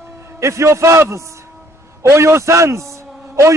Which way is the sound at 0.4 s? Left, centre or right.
Right.